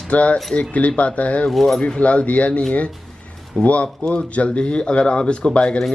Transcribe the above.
Extra एक clip आता है, वो अभी फ़िलहाल दिया नहीं है, वो आपको जल्दी ही अगर आप इसको बाय करेंगे।